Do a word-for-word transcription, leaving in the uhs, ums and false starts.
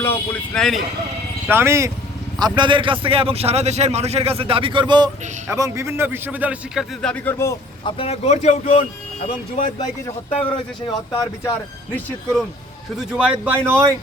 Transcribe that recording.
Police নেয়নি। তা আমি আপনাদের কাছ থেকে এবং সারা দেশের মানুষের কাছে দাবি করব এবং বিভিন্ন বিশ্ববিদ্যালয়ের শিক্ষার্থীদের দাবি করব, আপনারা গর্জে উঠুন এবং জুবায়েদ ভাইকে যে হত্যা করা হয়েছে সেই হত্যার বিচার নিশ্চিত করুন। শুধু জুবায়েদ ভাই নয়।